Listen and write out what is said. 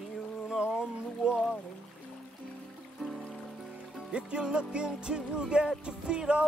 On the water. If you're looking to get your feet all